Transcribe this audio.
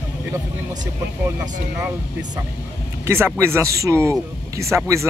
E lè fini mwen se pòtpawòl nasyonal BSAP. Kisa prezans ou, kisa prezans.